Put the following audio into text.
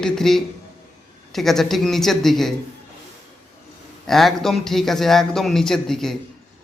83, ঠিক আছে, ঠিক নিচের দিকে, একদম ঠিক আছে, একদম নিচের দিকে।